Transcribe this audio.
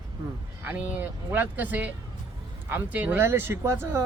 आणि मुळात कसे आमचे मुलाला शिकवायचं.